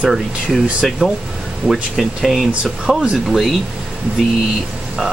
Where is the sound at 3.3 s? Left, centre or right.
Centre.